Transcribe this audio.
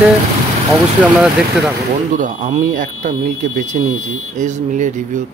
অবশ্যই আপনারা দেখতে থাকুন। বন্ধুরা, আমি একটা মিলকে বেছে নিয়েছি, এই মিলের রিভিউ।